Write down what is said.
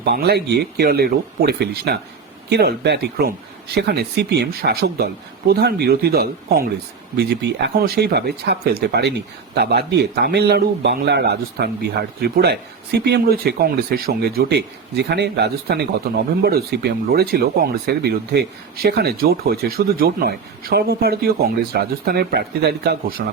বাংলায় গিয়ে কেরলেরও পড়ে ফেলিস না। কেরল ব্যতিক্রম, সেখানে সিপিএম শাসক দল, প্রধান বিরোধী দল কংগ্রেস। বিজেপি এখনও সেইভাবে ছাপ ফেলতে পারেনি। তা বাদ দিয়ে তামিলনাড়ু, বাংলা, রাজস্থান, বিহার, ত্রিপুরায় সিপিএম রয়েছে কংগ্রেসের সঙ্গে জোটে। যেখানে রাজস্থানে গত নভেম্বরেও সিপিএম লড়েছিল কংগ্রেসের বিরুদ্ধে, সেখানে জোট হয়েছে। শুধু জোট নয়, সর্বভারতীয় কংগ্রেস রাজস্থানের প্রার্থী তালিকা ঘোষণা।